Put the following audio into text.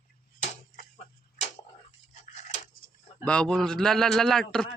भाऊ बोल ला ला ला लाटर.